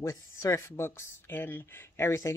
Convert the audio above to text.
With thrift books and everything.